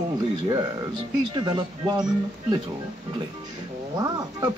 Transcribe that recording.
All these years, he's developed one little glitch. Wow. A